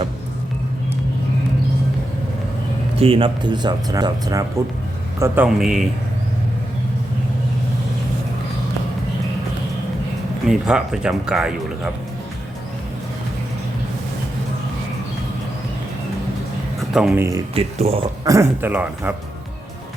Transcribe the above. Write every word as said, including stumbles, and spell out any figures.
ที่นับถือศาสนาศาสนาพุทธก็ต้องมี มีพระประจำกายอยู่เลยครับ ก็ต้องมีติดตัว ตลอดครับ